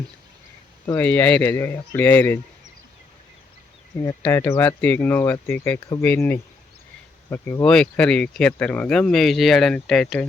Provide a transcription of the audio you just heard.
તો એ આયરે જ હોય, આપણી આયરે જ. એને ટાઈટ વાતી કે ન વાતી કંઈ ખબર નહીં, બાકી હોય ખરી ખેતરમાં ગમે એવી શિયાળાની ટાઈટ હોય.